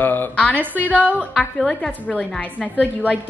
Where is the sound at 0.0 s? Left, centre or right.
Left.